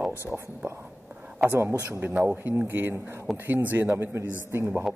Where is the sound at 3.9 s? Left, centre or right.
Right.